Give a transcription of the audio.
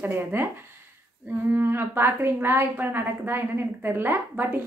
கிடையாது. பார்க்குறீங்களா இப்போ நடக்குதா என்னன்னு எனக்கு தெரில. பட்.